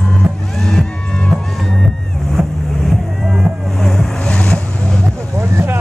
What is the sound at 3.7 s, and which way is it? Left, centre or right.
Vehicle, centre.